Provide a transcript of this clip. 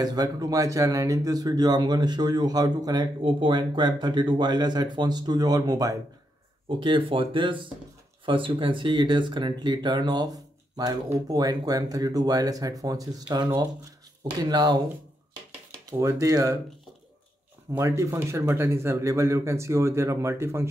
Guys, welcome to my channel, and in this video I'm going to show you how to connect Oppo Enco M32 wireless headphones to your mobile. Okay, for this, first you can see it is currently turned off. My Oppo Enco M32 wireless headphones is turned off. Okay, now over there multifunction button is available. You can see over there a multifunction.